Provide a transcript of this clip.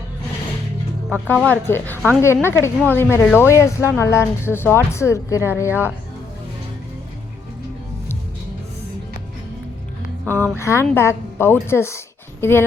பக்காவாக இருக்குது. அங்கே என்ன கிடைக்குமோ அதேமாதிரி லோயர்ஸ்லாம் நல்லா இருந்துச்சு. ஷார்ட்ஸு இருக்குது நிறையா. ஹேண்ட்பேக், பவுச்சஸ் இது.